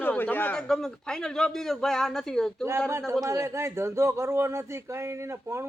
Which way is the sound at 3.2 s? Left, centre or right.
Right.